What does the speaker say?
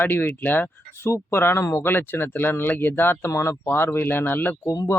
பாடி வெயிட்டில் சூப்பரான முகலட்சணத்தில் நல்ல யதார்த்தமான பார்வையில் நல்ல கொம்பு.